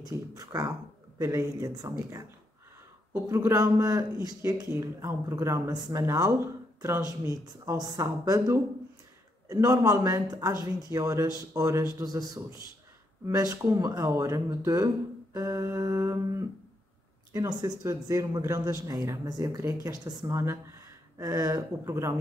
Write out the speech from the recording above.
Por cá, pela Ilha de São Miguel. O programa Isto e Aquilo é um programa semanal, transmite ao sábado, normalmente às 20 horas, horas dos Açores. Mas como a hora mudou, eu não sei se estou a dizer uma grande asneira, mas eu creio que esta semana o programa.